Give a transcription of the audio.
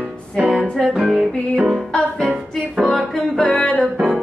Santa baby, a 54 convertible.